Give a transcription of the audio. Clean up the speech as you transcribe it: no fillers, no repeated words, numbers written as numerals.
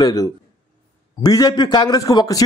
లేదు. బీజేపీ కాంగ్రెస్కు ఒక సీటు.